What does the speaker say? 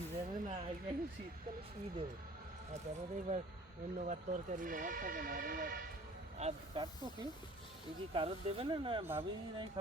সিজনে না আসলে শীতকালে কি দেবো? আর তারপরে এবার অন্যবার তরকারির অভাব থাকে না। আর এবার আর কাটবো কি, এই কি কারোর দেবে না, না ভাবি?